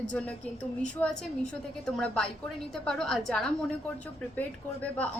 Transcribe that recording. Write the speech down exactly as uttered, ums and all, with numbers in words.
জন্য কিন্তু মিশো আছে, মিশো থেকে তোমরা বাই করে নিতে পারো। আর যারা মনে করছো প্রিপেড করবে বা।